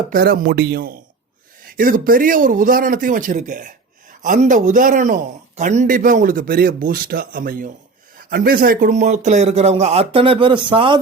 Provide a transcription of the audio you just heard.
பெற முடியும். இதுக்கு பெரிய ஒரு உதாரணத்தையும் வச்சிருக்க. அந்த உதாரணம் கண்டிப்பாக உங்களுக்கு பெரிய பூஸ்டாக அமையும். அன்பே சாய் குடும்பத்தில் இருக்கிறவங்க அத்தனை பேரும்.